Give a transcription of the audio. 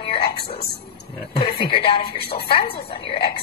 Your exes. Put a finger down if you're still friends with one of your exes.